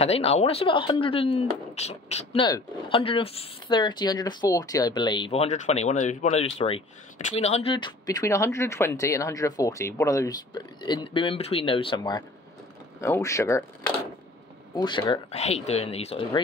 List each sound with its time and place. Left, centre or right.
0.0 s speech: left
14.8 s speech: centre